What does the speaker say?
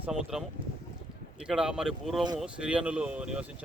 సముద్రము. ఇక్కడ మరి పూర్వము సిరియనులు నివసించారు.